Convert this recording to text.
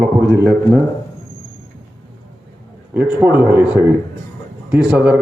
Kolhapur जिल्ह्यातनं export झाली सगळी. 30,000.